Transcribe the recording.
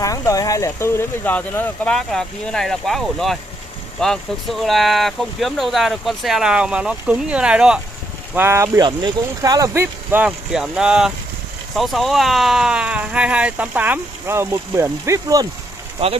Tháng đời 2004 đến bây giờ thì nó các bác là như này là quá ổn rồi. Vâng, thực sự là không kiếm đâu ra được con xe nào mà nó cứng như này đâu ạ. Và biển thì cũng khá là VIP. Vâng, biển 662288 rồi, một biển VIP luôn. Và cái